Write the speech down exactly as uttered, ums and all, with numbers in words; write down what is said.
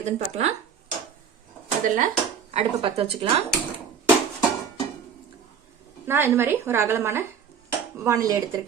பார்க்கலாம். முதல்ல அடுப்பை பற்ற வச்சுக்கலாம். நான் இந்த மாதிரி ஒரு அகலமான வானிலை எடுத்திருக்கேன்.